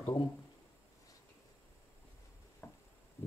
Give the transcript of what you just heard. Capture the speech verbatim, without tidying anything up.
Дом.